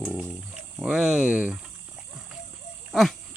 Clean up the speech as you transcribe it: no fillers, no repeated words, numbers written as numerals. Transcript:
เว้ย อ่ะ